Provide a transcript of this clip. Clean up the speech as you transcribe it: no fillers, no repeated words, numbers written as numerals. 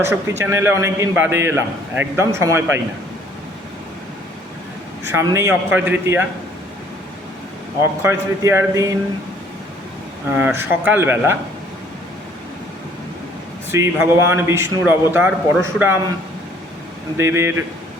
পরাশক্তি চ্যানেলে অনেক দিন বাদে এলাম, একদম সময় পাই না। সামনেই অক্ষয় তৃতীয়া। অক্ষয় তৃতীয়ার দিন সকালবেলা শ্রী ভগবান বিষ্ণুর অবতার পরশুরাম দেবের।